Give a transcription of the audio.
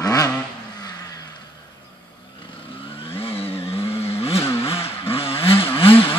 (no speech)